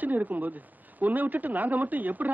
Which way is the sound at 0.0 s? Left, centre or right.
Right.